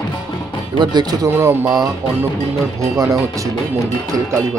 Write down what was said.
এবার দেখছো তোমরা মা অন্নপূর্ণার ভোগ আনা হচ্ছিল মন্দির থেকে, কালী।